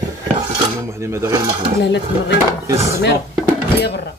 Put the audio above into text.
شوف المهم حليمة هذا غير المخلط. لا لا تمري. هي برا.